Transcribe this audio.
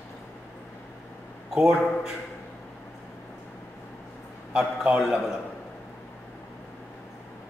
Koht at Kaun Lapalap.